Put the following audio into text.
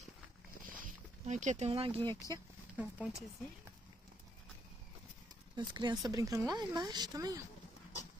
Aqui tem um laguinho aqui, ó. Uma pontezinha. As crianças brincando lá embaixo também, ó.